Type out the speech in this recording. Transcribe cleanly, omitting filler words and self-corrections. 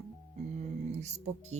спокійна.